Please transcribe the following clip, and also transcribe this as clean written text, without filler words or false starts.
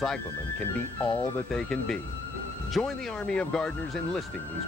Cyclamen can be all that they can be. Join the army of gardeners enlisting these